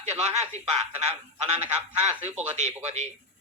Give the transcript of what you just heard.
750 บาทเท่านั้นนะครับ ถ้าซื้อปกติปกติ